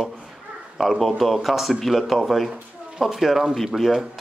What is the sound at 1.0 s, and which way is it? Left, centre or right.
Speech, centre.